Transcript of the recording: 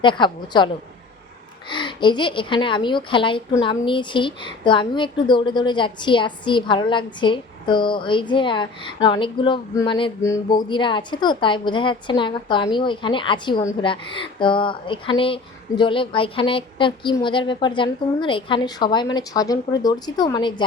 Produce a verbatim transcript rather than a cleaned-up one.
দেখাবো, চলো। এই যে এখানে আমিও খেলায় একটু নাম নিয়েছি, তো আমিও একটু দৌড়ে দৌড়ে যাচ্ছি আসছি, ভালো লাগছে। তো এই যে অনেকগুলো মানে বৌদিরা আছে তো, তাই বোঝা যাচ্ছে না, তো আমিও এখানে আছি বন্ধুরা। তো এখানে জলে এখানে একটা কি মজার ব্যাপার জানো তো বন্ধুরা, এখানে সবাই মানে ছজন করে দৌড়ছি তো মানে।